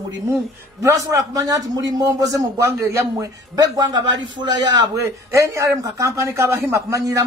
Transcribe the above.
Mulimu lwasobola kumanya nti muli momboze mu ggwanga eryammwe, beggwanga balifuula yaabwe. NRM kakampani kabahima kumanyira.